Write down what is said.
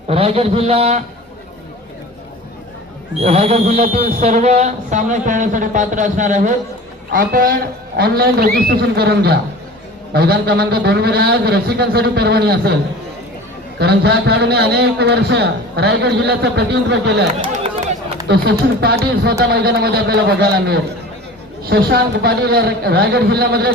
रायगड जिल्ह्यातील सर्व सामने खेळण्यासाठी पात्र असणार आहेत. आपण ऑनलाईन रजिस्ट्रेशन करून घ्या. मैदान क्रमांक 2 वर आज रसिकांसाठी पर्वणी असेल, कारण ज्या खेळाडूने अनेक वर्ष रायगड जिल्ह्याचं प्रतिनिधित्व केलंय तो सचिन पाटील स्वतः मैदानामध्ये आपल्याला बघायला मिळेल. शशांक पाटील या रायगड जिल्ह्यामधले.